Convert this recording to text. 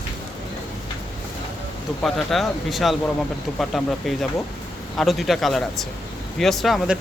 দোপাট্টাটা বিশাল বড় মাপের দোপাট্টা আমরা পেয়ে যাব। আরও দুইটা কালার আছে। ভিউয়ার্সরা, আমাদের।